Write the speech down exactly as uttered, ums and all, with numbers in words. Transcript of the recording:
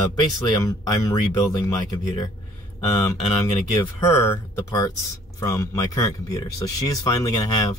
Uh, basically, I'm, I'm rebuilding my computer, um, and I'm gonna give her the parts from my current computer. So she's finally gonna have